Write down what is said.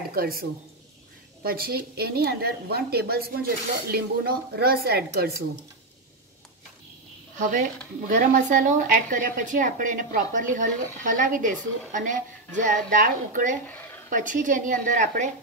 Add કરશું. પછી એની અંદર 1 ટેબલ સ્પૂન જેટલો લીંબુનો રસ એડ કરશું. હવે ગરમ મસાલો એડ કર્યા પછી આપણે એને પ્રોપરલી હલાવી દઈશું અને દાળ ઉકળે પછી જ એની અંદર આપણે.